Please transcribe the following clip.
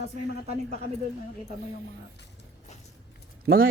Tapos may mga tanim pa kami doon. Nakita mo yung mga Mga